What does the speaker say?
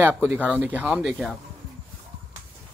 आपको दिखा रहा हूँ, देखिए हाम देखें आप।